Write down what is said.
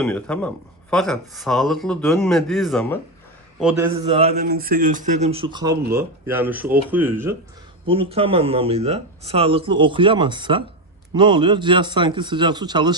Dönüyor, tamam mı? Fakat sağlıklı dönmediği zaman o size demin size gösterdiğim şu kablo, yani şu okuyucu bunu tam anlamıyla sağlıklı okuyamazsa ne oluyor? Cihaz sanki sıcak su.